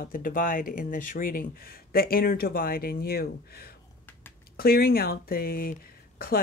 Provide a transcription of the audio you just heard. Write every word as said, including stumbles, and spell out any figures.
The divide in this reading, the inner divide in you. Clearing out the clutter.